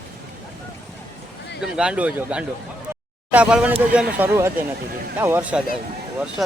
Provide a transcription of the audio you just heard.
એકદમ ગાંડો છો ગાંડો. ફોટા પાડવાની તો જો અમે શરૂઆત નથી કરી, ક્યાં વરસાદ આવ્યો, વરસાદ.